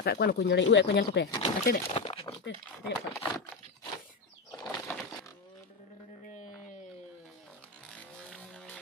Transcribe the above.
ᱟᱠᱟᱫ ᱠᱚᱣᱟ, ᱱᱩᱠᱩ ᱱᱚᱰᱮᱧ ᱩᱵ ᱮᱫ ᱠᱚᱣᱟ, ᱧᱮᱞ ᱠᱚᱯᱮ᱾ ᱟᱴᱮᱫ ᱧᱚᱜ ᱠᱚᱣᱟ᱾